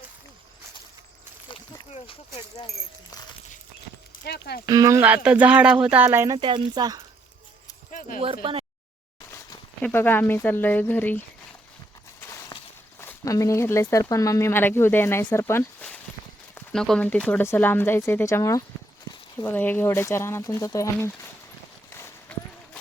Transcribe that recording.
मग आता झाडा होत आलाय ना त्यांचा, वर पण आहे. हे बघा, आम्ही चाललोय घरी. मम्मीने घेतलंय सरपण. मम्मी मला घेऊ द्याय नाही सरपण, नको म्हणते, थोडंसं लांब जायचंय त्याच्यामुळं. हे बघा, हे घेवड्याच्या रानातून जातोय आम्ही.